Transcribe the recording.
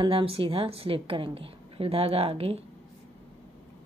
फंदा हम सीधा स्लिप करेंगे, फिर धागा आगे।